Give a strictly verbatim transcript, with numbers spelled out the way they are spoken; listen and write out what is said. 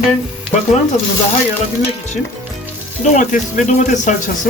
Ben baklanın tadını daha iyi alabilmek için domates ve domates salçası.